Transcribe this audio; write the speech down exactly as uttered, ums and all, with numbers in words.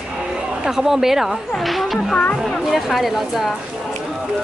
แต่เขามองเบสเหรอ นี่นะคะ เดี๋ยวเราจะ